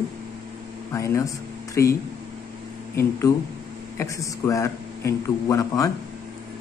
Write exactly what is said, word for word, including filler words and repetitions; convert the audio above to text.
Minus three into x square into one upon.